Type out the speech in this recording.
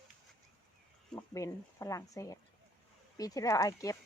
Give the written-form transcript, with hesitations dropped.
มักเบนฝรั่งเศส ปีที่แล้วไอเก็บ